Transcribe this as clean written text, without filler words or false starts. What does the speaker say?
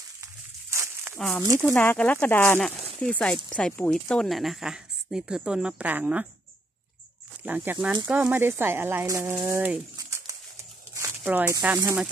มิถุนากรกฎาน่ะที่ใส่ปุ๋ยต้นน่ะนะคะนี่คือต้นมะปรางเนาะ หลังจากนั้นก็ไม่ได้ใส่อะไรเลย ปล่อยตามธรรม